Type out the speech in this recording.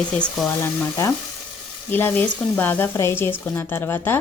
వేసేసుకోవాలన్నమాట. ఇలా వేసుకుని బాగా ఫ్రై చేసుకున్న తర్వాత.